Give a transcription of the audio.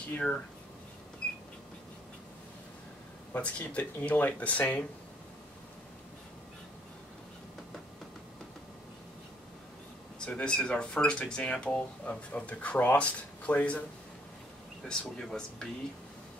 Here. Let's keep the enolate the same. So this is our first example of the crossed Claisen. This will give us B.